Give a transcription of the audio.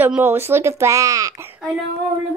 The most. Look at that. I know. Look.